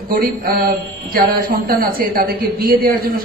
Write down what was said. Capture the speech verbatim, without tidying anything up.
গরিব যারা সন্তান আছে তাদেরকে বিয়ে দেওয়ার জন্য।